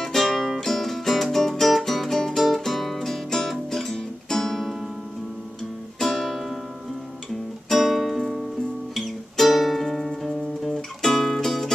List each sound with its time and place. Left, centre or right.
0.0 s music: centre
5.9 s music: centre
7.7 s music: centre